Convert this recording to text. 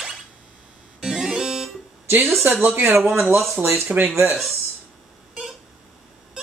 Jesus said looking at a woman lustfully is committing this.